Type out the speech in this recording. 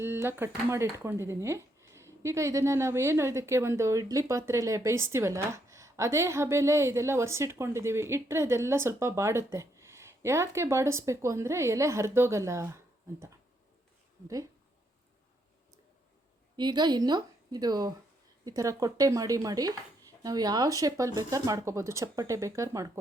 ಎಲ್ಲ ಕಟ್ ಮಾಡಿ ಇಟ್ಕೊಂಡಿದ್ದೀನಿ. ಈಗ ಇದನ್ನು ನಾವೇನು ಇದಕ್ಕೆ ಒಂದು ಇಡ್ಲಿ ಪಾತ್ರೆಯಲ್ಲೇ ಬೇಯಿಸ್ತೀವಲ್ಲ, ಅದೇ ಹಬೆಲೇ ಇದೆಲ್ಲ ಒರೆಸಿಟ್ಕೊಂಡಿದ್ದೀವಿ. ಇಟ್ಟರೆ ಅದೆಲ್ಲ ಸ್ವಲ್ಪ ಬಾಡುತ್ತೆ. ಯಾಕೆ ಬಾಡಿಸ್ಬೇಕು ಅಂದರೆ ಎಲೆ ಹರಿದೋಗಲ್ಲ ಅಂತ. ನೋಡಿ, ಈಗ ಇನ್ನು ಇದು ಈ ಥರ ಕೊಟ್ಟೆ ಮಾಡಿ ಮಾಡಿ ನಾವು ಯಾವ ಶೇಪಲ್ಲಿ ಬೇಕಾದ್ರೆ ಮಾಡ್ಕೋಬೋದು, ಚಪ್ಪಟೆ ಬೇಕಾದ್ರೆ ಮಾಡ್ಕೋ.